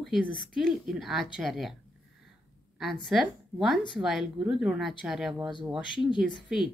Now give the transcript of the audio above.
His skill in Acharya? Answer. Once while Guru Dronacharya was washing his feet,